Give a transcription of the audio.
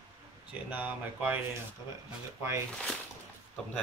Trên máy quay đây là các bạn đang sẽ quay tổng thể.